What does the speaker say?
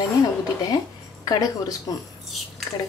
நான் ஊற்றிட்டேன். கடுகு ஒரு ஸ்பூன் கடுகு.